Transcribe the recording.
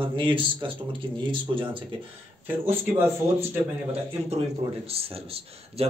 Needs, customer की needs को जान सकते हैं। फिर उसके बाद फोर्थ स्टेप मैंने बताया, improving product service. जब।